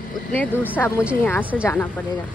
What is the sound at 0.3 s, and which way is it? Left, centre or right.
Speech, centre.